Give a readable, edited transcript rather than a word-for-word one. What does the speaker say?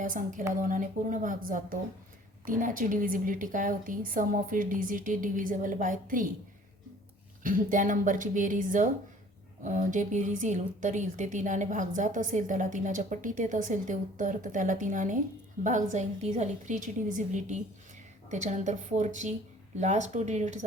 त्या संख्येला दोनाने पूर्ण भाग जातो. तीनाची डिव्हिजिबिलिटी काय होती? Sum of its digit is divisible by three. त्या नंबरची बेरीज, जे बेरीज येईल, उत्तर येईल, ते तीनाने भाग जात असेल, त्याला तीनाच्या पटीत येत असेल ते उत्तर, तर त्याला तीनाने भाग जाईल. ती झाली थ्रीची डिव्हिजिबिलिटी. त्याच्यानंतर फोरची, last two digits.